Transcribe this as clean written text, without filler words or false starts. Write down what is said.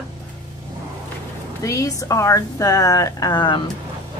These are the